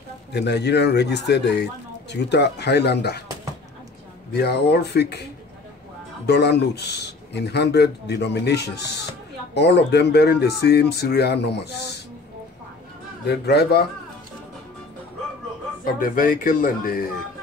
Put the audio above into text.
The Nigerian registered a Toyota Highlander. They are all fake dollar notes in 100 denominations, all of them bearing the same serial numbers. The driver of the vehicle and the